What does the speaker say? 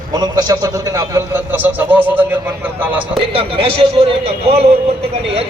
म्हणून तशा पद्धतीने आपल्याला तसा दबाव सुद्धा निर्माण करता आला असता. एका मेसेजवर, एका कॉलवर प्रत्येकाने.